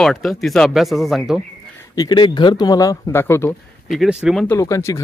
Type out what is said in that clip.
वाटतं तिचा अभ्यास असं सांगतो. इकडे एक घर तुम्हाला दाखवतो. इकडे श्रीमंत लोकांची.